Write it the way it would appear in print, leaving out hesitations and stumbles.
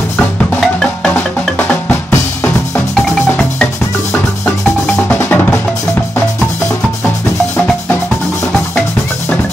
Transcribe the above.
(no speech)